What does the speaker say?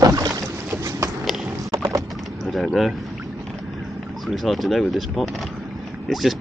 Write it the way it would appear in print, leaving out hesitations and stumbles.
I don't know. It's always hard to know with this pot. It's just